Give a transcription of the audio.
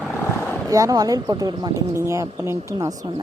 யாரும் வளையல் போட்டு விட மாட்டேங்கிறீங்க அப்படின்ட்டு நான் சொன்னேன்.